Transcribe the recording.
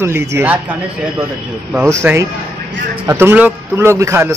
सुन लीजिए। सलाद खाने से सेहत बहुत अच्छी होती है। बहुत सही। और तुम लोग भी खा लो।